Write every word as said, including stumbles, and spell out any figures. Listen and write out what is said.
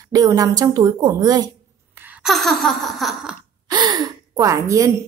Đều nằm trong túi của ngươi. Ha ha ha ha ha. Quả nhiên.